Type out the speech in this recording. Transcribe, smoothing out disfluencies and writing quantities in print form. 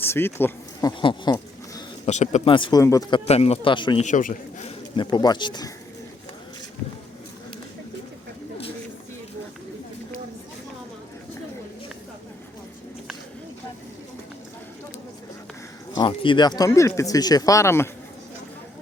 Світло. Хо-хо-хо. А ще 15 хвилин буде така темнота, що нічого вже не побачите. А, їде автомобіль, підсвічує фарами.